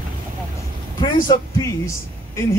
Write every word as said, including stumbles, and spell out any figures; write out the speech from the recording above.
Prince of Peace in.